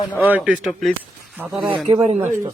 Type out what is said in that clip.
ও একটু stop please. মাথাটা একেবারে নষ্ট।